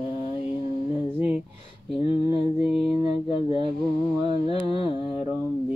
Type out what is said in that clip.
الذين كذبوا على ربهم.